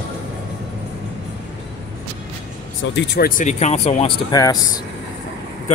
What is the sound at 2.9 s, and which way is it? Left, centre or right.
Speech, left.